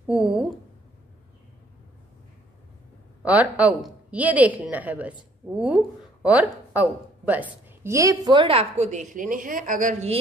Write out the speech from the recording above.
उ और औ, ये देख लेना है बस, उ और औ, बस ये वर्ड आपको देख लेने हैं। अगर ये